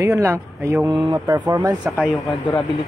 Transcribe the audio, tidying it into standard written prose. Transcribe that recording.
Yun lang, yung performance saka yung durability.